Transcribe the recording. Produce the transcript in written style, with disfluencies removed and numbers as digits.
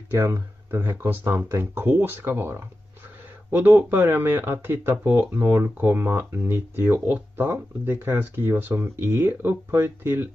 Vilken den här konstanten K ska vara. Och då börjar jag med att titta på 0,98. Det kan jag skriva som E upphöjt till